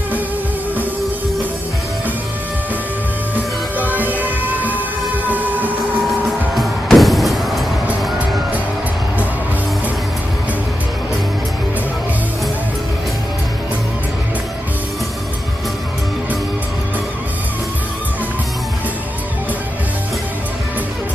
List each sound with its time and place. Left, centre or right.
3.7 s music: right
6.0 s music: centre